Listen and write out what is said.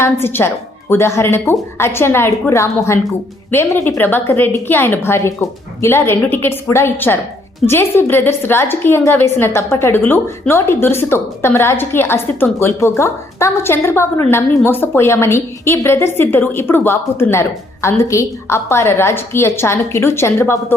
Chance ఇచ్చారు. ఉదాహరణకు అచ్చెన్నాయుడుకు, రామ్మోహన్ కు, వేమిరెడ్డి ప్రభాకర్ రెడ్డికి, ఆయన భార్యకు ఇలా 2 టికెట్స్ కూడా ఇచ్చారు. జేసీ బ్రదర్స్ రాజకీయంగా వేసిన తప్పటడుగులు నోటి దురుసుతో తమ రాజకీయ అస్తిత్వం కోల్పోగా తాము చంద్రబాబును నమ్మి మోసపోయామని ఈ బ్రదర్స్ ఇద్దరు ఇప్పుడు వాపోతున్నారు. అందుకే అప్పార రాజకీయ చాణక్యుడు చంద్రబాబుతో.